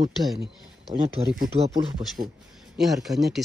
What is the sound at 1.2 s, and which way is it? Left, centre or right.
Speech, right.